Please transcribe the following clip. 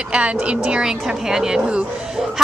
And endearing companion who